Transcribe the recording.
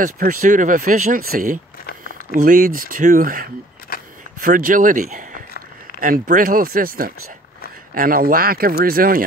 Pursuit of efficiency leads to fragility and brittle systems and a lack of resilience.